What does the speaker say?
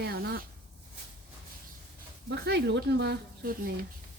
แล้วเนาะ บ่เคยหลุดบ่ชุดนี้